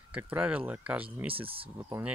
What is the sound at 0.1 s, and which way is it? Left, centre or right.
Speech, centre.